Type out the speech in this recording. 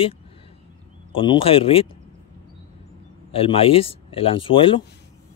Con un high rig, el maíz, el anzuelo.